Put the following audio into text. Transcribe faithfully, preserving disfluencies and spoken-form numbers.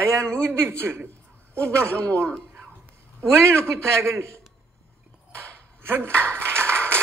Ayaanu u dib jirnay, u darxumoonay, welina ku taagan rag.